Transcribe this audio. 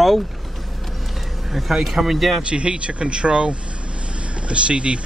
Okay, coming down to your heater control, the CD.